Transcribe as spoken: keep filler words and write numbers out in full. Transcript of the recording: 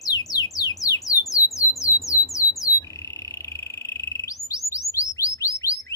(no speech)